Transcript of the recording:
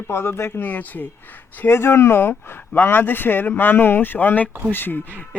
পদত্যাগ নিয়েছে, সেজন্য বাংলাদেশের মানুষ অনেক খুশি।